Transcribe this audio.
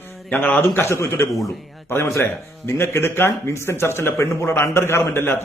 ഞങ്ങൾ അതും കഷ്ടത്ത് വെച്ചോട്ടേ പോവുള്ളൂ. പറഞ്ഞ മനസ്സിലായ? നിങ്ങൾക്ക് എടുക്കാൻ വിൻസ്റ്റൺ ചർച്ചിലെ പെണ്ണുമ്പോളുടെ അണ്ടർ ഗാർമെന്റ് അല്ലാത്ത.